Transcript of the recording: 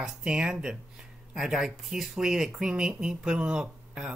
Stand, and I die peacefully. They cremate me, put a little